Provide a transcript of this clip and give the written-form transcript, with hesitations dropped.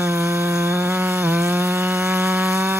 (no speech)